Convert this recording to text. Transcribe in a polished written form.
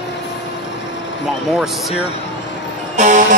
Mount Morris is here.